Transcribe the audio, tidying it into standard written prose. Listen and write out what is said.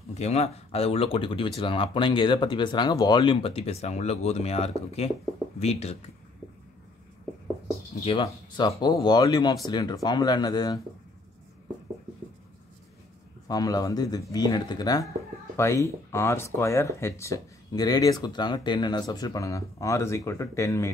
ஓகேங்களா? அதை உள்ளே கொட்டி கொட்டி வச்சுருக்காங்க. அப்போனா இங்கே எதை பற்றி பேசுகிறாங்க? வால்யூம் பற்றி பேசுகிறாங்க. உள்ள கோதுமையாக இருக்குது, ஓகே, வீட் இருக்குது, ஓகேவா? ஸோ அப்போது volume of cylinder formula என்னது? ஃபார்முலா வந்து இது வின்னு எடுத்துக்கிறேன், by R square H. இங்கே ரேடியஸ் கொடுத்துறாங்க 10, என்ன சப்ஸ்டியூட் பண்ணுங்கள். R is equal to 10.